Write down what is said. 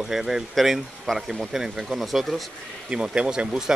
Coger el tren para que monten en tren con nosotros y montemos en bus.